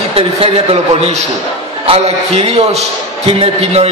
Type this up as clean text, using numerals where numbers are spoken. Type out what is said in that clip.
Περιφέρεια Πελοποννήσου, αλλά κυρίως την